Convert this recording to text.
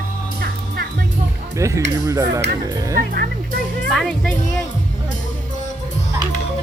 매일 1불 달라는 애. 많이.